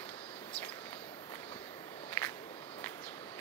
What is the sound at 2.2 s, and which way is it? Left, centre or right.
Walk, centre.